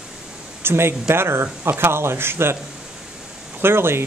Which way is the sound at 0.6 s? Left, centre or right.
Right.